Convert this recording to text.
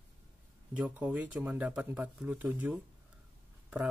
Jokowi cuma dapat 47,